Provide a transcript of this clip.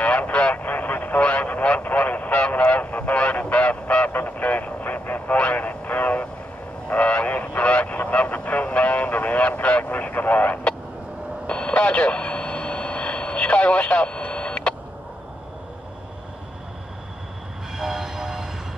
Amtrak 364 engine 127 has authority pass stop indication CP 482, east direction, number 2 lane to the Amtrak Michigan line. Roger. Chicago West out.